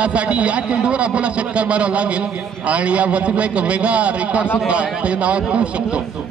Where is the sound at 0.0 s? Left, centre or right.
Right.